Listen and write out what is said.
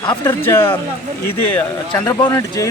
After ఇది Chandrababu Naidu jail.